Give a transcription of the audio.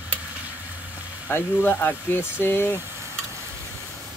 Ayuda a que se